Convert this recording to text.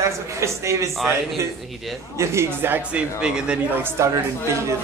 That's what Chris Davis said. I didn't even, he did? Yeah, the exact same thing, and then he like stuttered and fidgeted.